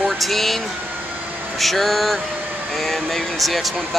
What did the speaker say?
14 for sure, and maybe the ZX1000.